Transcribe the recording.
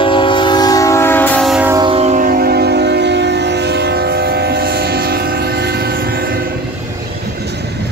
(no speech)